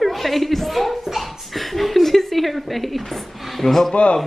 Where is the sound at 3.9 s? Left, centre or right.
Left.